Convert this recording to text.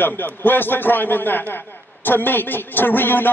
Where's the crime in that? To meet, to reunite.